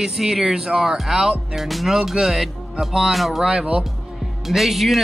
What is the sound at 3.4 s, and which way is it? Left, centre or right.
Speech, centre.